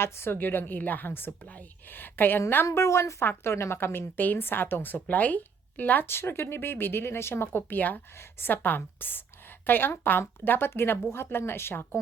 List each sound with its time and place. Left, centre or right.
0.0 s a woman's voice: left
2.7 s a woman's voice: left
3.2 s a woman's voice: left
7.8 s a woman's voice: left